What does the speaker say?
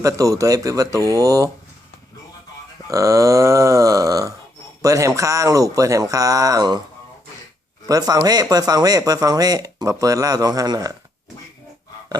ประตู๋ตวย ปิดประตู๋ เออ เปิดแหมข้างลูก เปิดแหมข้าง เปิดฝั่งเพ่ เปิดฝั่งเพ่ เปิดฝั่งเพ่ บ่เปิดแล้วตรงหั้นน่ะ เ